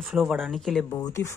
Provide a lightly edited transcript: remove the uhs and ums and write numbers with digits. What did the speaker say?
Flow बढ़ाने के लिए बहुत ही।